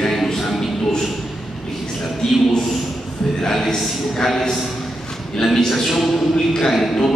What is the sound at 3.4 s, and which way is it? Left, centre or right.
A man's voice, centre.